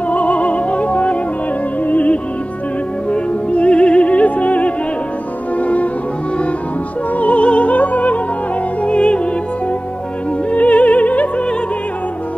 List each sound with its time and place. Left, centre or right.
0.1 s opera: left
1.9 s music: left
7.2 s music: left
8.8 s music: left